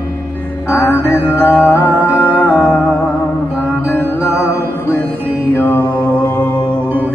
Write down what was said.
I'm in love, I'm in love with the ocean.